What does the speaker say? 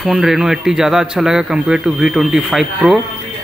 Phone Reno 8T ज़्यादा अच्छा लगा compare to V25 Pro।